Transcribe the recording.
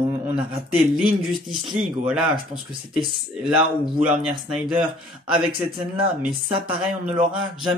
On a raté l'Injustice League, voilà, je pense que c'était là où voulait en venir Snyder avec cette scène-là, mais ça pareil, on ne l'aura jamais.